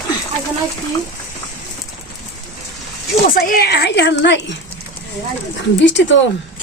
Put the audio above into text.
নাই, বৃষ্টি তো।